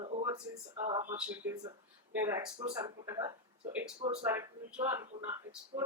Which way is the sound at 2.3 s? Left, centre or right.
Centre.